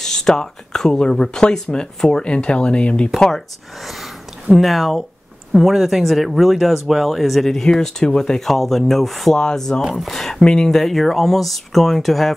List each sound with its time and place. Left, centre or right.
0.0 s speech: centre
3.2 s speech: centre